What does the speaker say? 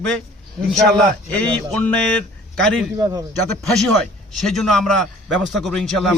ইনশাল্লাহ এই অন্যায়ের কারীর যাতে ফাঁসি হয় সেই জন্য আমরা ব্যবস্থা করবো ইনশাল্লাহ।